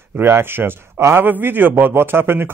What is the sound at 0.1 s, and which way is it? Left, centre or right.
A man's voice, right.